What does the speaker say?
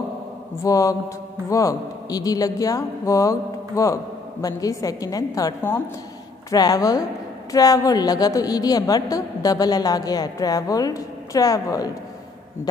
Worked, worked, ED लग गया, worked, worked बन गई second and third form. Travel, travel, लगा तो ईडी है but double L आ गया है, travelled, travelled.